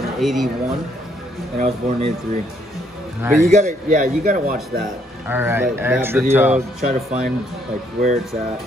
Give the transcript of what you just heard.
In 81, and I was born in 83. Nice. But you gotta watch that. All right, like, that video. Tough. Try to find like where it's at.